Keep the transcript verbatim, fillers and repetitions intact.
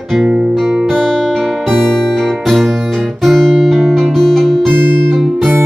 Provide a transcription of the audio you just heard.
(no speech)